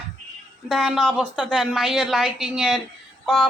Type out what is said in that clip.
দেন অবস্থা দেন মাইয়ের লাইটিংয়ের।